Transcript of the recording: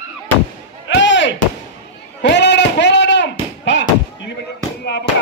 కోలాటం కోలాటం.